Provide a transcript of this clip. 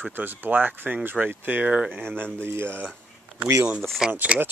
With those black things right there, and then the wheel in the front. So that's